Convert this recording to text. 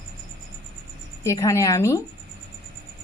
এখানে আমি।